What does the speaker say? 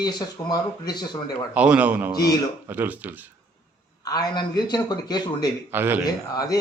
PSS కుమారు predecessor ఉండేవాడు. అవునవునవును. జీఈలో. తెలుసు తెలుసు. ఆయన మిగిల్చిన కొన్ని కేసులు ఉండేవి. అదేలే. అదే.